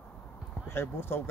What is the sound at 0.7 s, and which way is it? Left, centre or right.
Speech, left.